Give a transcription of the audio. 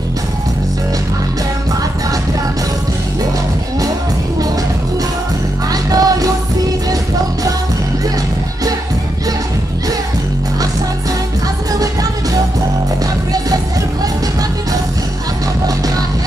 And them mad. I know you see this number. Yeah. Caution sign, as me with damage you. Better brace yourself when the man you. I come up my